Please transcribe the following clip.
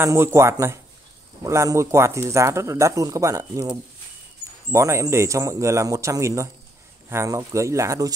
Lan môi quạt này. Một lan môi quạt thì giá rất là đắt luôn các bạn ạ. Nhưng mà bó này em để cho mọi người là 100.000 thôi. Hàng nó cưới lá đôi.